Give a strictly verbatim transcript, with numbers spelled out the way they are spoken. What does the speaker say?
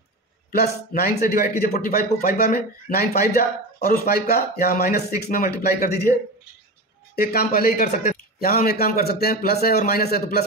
Plus nine से divide कीजिए forty five को फाइव बार में, नाइन फाइव जा, और उस फाइव का यहाँ माइनस सिक्स में मल्टीप्लाई कर दीजिए। एक काम पहले ही कर सकते हैं, यहाँ हम एक काम कर सकते हैं, प्लस है और माइनस है तो प्लस।